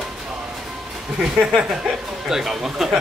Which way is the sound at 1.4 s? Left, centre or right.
Centre.